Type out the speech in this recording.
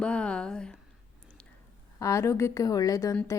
ಆರೋಗ್ಯಕ್ಕೆ ಒಳ್ಳೆಯದು ಅಂತ.